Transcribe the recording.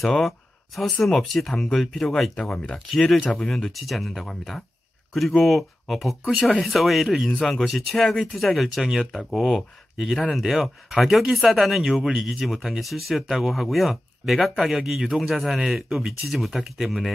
서슴없이 담글 필요가 있다고 합니다. 기회를 잡으면 놓치지 않는다고 합니다. 그리고 버크셔 해서웨이를 인수한 것이 최악의 투자 결정이었다고 얘기를 하는데요. 가격이 싸다는 유혹을 이기지 못한 게 실수였다고 하고요. 매각 가격이 유동자산에도 미치지 못했기 때문에.